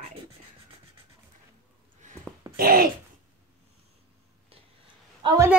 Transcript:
Oh, and